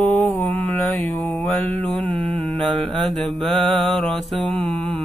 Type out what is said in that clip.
ليولن الأدبار ثم.